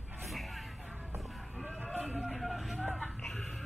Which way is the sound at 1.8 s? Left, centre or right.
Right.